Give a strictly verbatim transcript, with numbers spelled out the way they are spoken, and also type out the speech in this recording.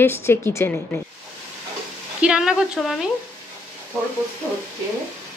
এসছে কিচেনে। কি রান্না করছো মামি? থোড় পোস্ত হচ্ছে।